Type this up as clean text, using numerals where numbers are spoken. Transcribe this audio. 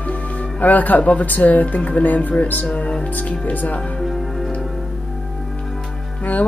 I really can't be bothered to think of a name for it, so just keep it as that. Yeah,